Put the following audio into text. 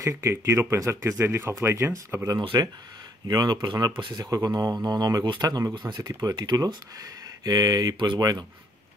Que quiero pensar que es de League of Legends, la verdad no sé. Yo en lo personal pues ese juego no me gusta, no me gustan ese tipo de títulos. Y pues bueno.